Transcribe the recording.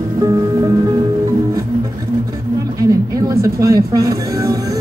And an endless supply of fries.